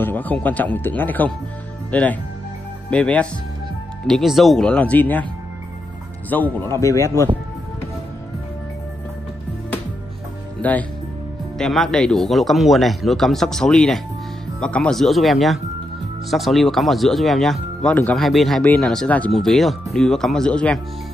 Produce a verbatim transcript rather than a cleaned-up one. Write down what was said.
Thì bác không quan trọng mình tự ngắt hay không. Đây này, bê vê ét, đến cái dâu của nó là zin nhá, dâu của nó là bê vê ét luôn. Đây, tem mác đầy đủ, có lỗ cắm nguồn này, lỗ cắm sắc sáu ly này, bác cắm vào giữa giúp em nhá. Sắc sáu ly bác cắm vào giữa giúp em nhá. Bác đừng cắm hai bên, hai bên là nó sẽ ra chỉ một vế thôi. Lưu bác cắm vào giữa giúp em.